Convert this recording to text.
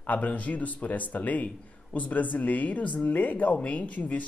Abrangidos por esta lei, os brasileiros legalmente